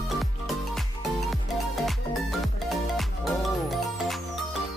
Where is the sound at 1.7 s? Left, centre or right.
Centre.